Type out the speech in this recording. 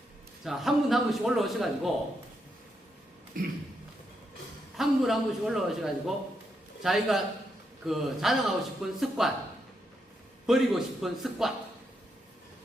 자, 한 분 한 분씩 올라오셔가지고, 한 분 한 분씩 올라오셔가지고, 자기가 그 자랑하고 싶은 습관, 버리고 싶은 습관.